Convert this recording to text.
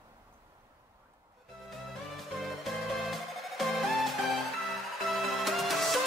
(no speech)